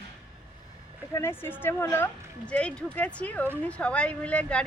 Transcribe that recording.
এখানে সিস্টেম হলো, যেই ঢুকেছি অমনি সবাই মিলে গাড়ি।